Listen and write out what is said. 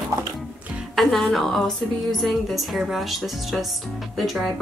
And then I'll also be using this hairbrush. This is just the Dry